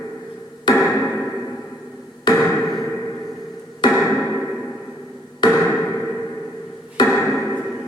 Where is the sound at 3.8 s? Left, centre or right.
Left.